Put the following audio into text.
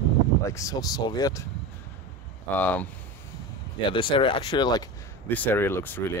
Like so Soviet. Yeah, this area actually, like this area looks really